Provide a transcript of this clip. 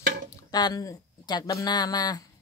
การจากดำนามา